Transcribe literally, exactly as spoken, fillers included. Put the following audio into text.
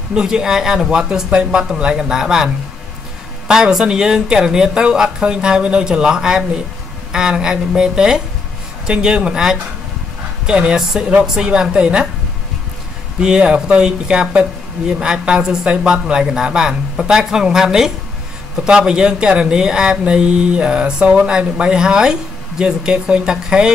នោះយើងអាចអនុវត្តទ្រឹស្ដីបត់តម្លៃកណ្ដាលបាន។ តែបើសិនជាយើងគណនាទៅអត់ឃើញថាវានៅចន្លោះ F នៃ A និង F នៃ B ទេ អញ្ចឹងយើងមិនអាចគណនារក C បានទេណា វាផ្ទុយពីការពិត វាមិនអាចប្រើទ្រឹស្ដីបត់តម្លៃកណ្ដាលបាន។ ប៉ុន្តែក្នុងលំហាត់នេះ បន្ទាប់ពីយើងគណនា F នៃសូន្យ F នៃបីហើយ យើងសង្កេតឃើញថា K